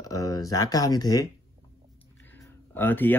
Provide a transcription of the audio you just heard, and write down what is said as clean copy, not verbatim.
giá cao như thế. Thì em.